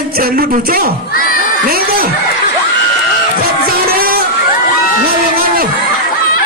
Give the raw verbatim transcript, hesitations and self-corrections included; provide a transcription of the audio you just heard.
Chen lu du cho. Nè ko. Khop za le. Ngai ngai.